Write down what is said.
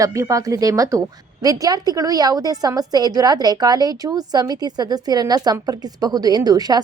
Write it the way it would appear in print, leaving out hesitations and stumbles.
ಲಭ್ಯವಾಗಲಿದೆ ಮತ್ತು ವಿದ್ಯಾರ್ಥಿಗಳು ಯಾವುದೇ ಸಮಸ್ಯೆ ಎದುರಾದರೆ ಕಾಲೇಜು ಸಮಿತಿ ಸದಸ್ಯರನ್ನ ಸಂಪರ್ಕಿಸಬಹುದು ಎಂದು.